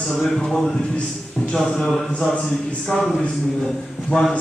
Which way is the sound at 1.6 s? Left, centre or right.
Centre.